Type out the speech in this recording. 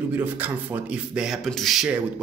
Bit of comfort if they happen to share with.